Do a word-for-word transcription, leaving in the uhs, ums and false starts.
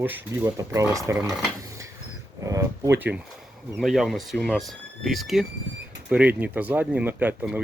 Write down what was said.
Ліва та права сторона. Е, Потім в наявності у нас диски передні та задні на п'ять та на.